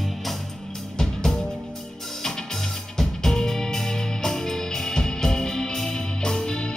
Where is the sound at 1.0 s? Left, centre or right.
Centre.